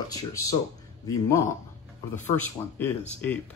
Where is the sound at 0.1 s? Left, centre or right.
Centre.